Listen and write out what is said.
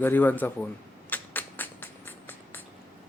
गरिबांचा phone.